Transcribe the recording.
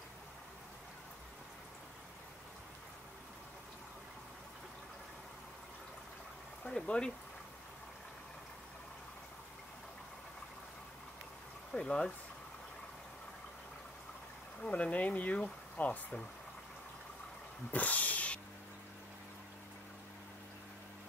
Hey, buddy. Hey, lads. I'm gonna name you Austin.